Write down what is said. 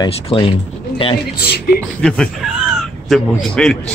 Nice, clean. The moon's made of.